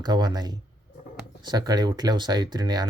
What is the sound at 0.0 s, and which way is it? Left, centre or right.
Speech, centre.